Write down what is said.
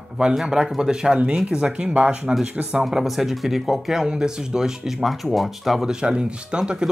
Vale lembrar que eu vou deixar links aqui embaixo na descrição para você adquirir qualquer um desses dois smartwatches, tá? Eu vou deixar links tanto aqui do